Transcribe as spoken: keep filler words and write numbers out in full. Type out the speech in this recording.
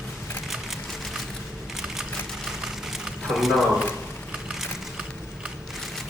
당당하고.